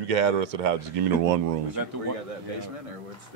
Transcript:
You can have the rest of the house. Just give me the one room. Is that the one? You got that basement or what's?